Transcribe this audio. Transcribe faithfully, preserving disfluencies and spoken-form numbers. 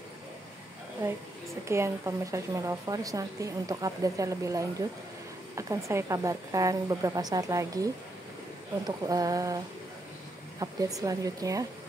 Baik, sekian pemirsa Cumi Lovers. Nanti untuk update-nya lebih lanjut akan saya kabarkan beberapa saat lagi untuk uh, update selanjutnya.